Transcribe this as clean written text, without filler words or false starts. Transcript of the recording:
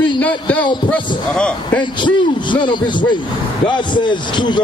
Be not thou oppressor, and choose none of his ways. God says choose.